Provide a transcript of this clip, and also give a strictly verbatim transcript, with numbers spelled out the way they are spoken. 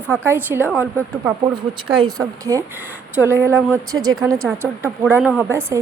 ফাঁকাই ছিল, অল্প একটু পাঁপড় ফুচকা এইসব খেয়ে চলে গেলাম হচ্ছে যেখানে চাঁচরটা পোড়ানো হবে সেই।